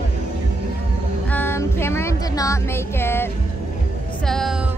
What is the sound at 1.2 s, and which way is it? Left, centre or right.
Music, centre.